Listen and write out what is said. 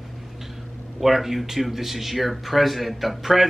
What up, YouTube? This is your president, the